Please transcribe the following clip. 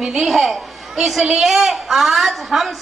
मिली है। इसलिए आज हम।